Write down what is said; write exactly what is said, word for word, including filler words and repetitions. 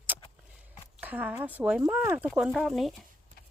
ขาสวยมากทุกคนรอบนี้